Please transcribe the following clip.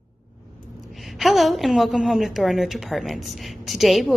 Hello and welcome home to Thornridge Apartments. Today we'll